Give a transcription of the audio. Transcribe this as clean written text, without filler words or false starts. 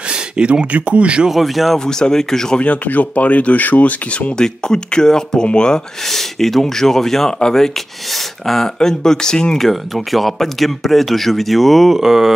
Et donc du coup, je reviens, vous savez que je reviens toujours parler de choses qui sont des coups de cœur pour moi. Et donc je reviens avec un unboxing, donc il n'y aura pas de gameplay de jeux vidéo.